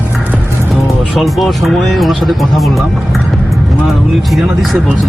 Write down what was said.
তো স্বল্প সময়ে ওনার সাথে কথা বললাম। উনি ঠিকানা দিচ্ছে, বলছে।